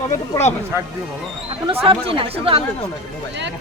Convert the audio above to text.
কোনো সবজি না, শুধু আলু।